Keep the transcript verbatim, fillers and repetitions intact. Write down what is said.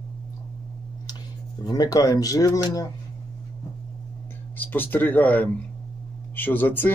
Вмикаємо живлення, спостерігаємо, що за цим.